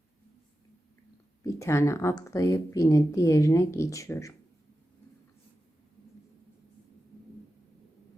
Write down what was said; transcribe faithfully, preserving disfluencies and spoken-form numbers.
Bir tane atlayıp yine diğerine geçiyorum.